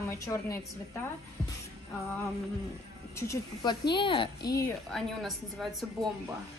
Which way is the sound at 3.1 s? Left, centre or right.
Centre.